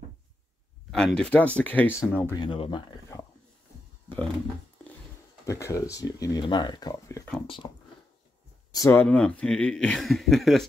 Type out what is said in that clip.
And if that's the case, then there'll be another Mario Kart. Because you need a Mario Kart for your console. So I don't know.